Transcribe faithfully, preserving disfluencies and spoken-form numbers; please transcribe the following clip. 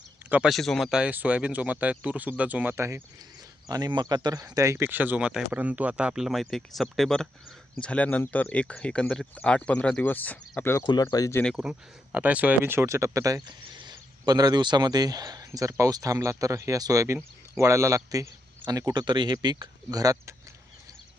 कपाशी जोमात आहे, सोयाबीन जोमात आहे, तूरसुद्धा जोमात आहे आणि मका तर त्याहीपेक्षा जोमात आहे. परंतु आता आपल्याला माहिती आहे की सप्टेंबर झाल्यानंतर एक एकंदरीत आठ पंधरा दिवस आपल्याला खुलट पाहिजे, जेणेकरून आता हे सोयाबीन शेवटच्या टप्प्यात आहे. पंधरा दिवसामध्ये जर पाऊस थांबला तर हे सोयाबीन वाळायला लागते आणि कुठंतरी हे पीक घरात.